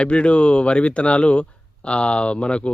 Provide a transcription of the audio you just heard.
Hybrid వరి విత్తనాలు మనకు.